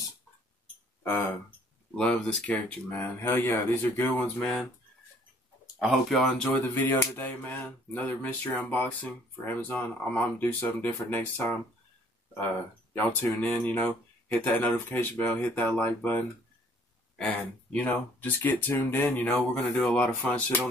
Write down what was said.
Love this character, man. Hell yeah, these are good ones, man. I hope y'all enjoyed the video today, man. Another mystery unboxing for Amazon. I'm gonna do something different next time. Y'all tune in, you know. Hit that notification bell, hit that like button. And, you know, just get tuned in. You know, we're going to do a lot of fun shit on